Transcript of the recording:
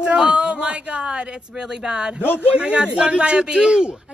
Oh my God, it's really bad. No, I got stung by a bee.